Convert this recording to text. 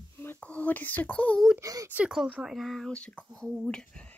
Oh my god, it's so cold. It's so cold right now. It's so cold.